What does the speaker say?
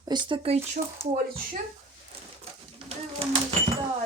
Ось такий чохольчик. Дивимось далі.